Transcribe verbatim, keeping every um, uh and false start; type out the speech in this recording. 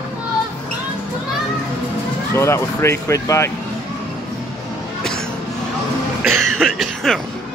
So that was three quid back.